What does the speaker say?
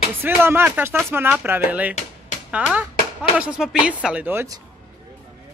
Jesi vidjela, Marta, šta smo napravili? A? Ono što smo pisali, dođi.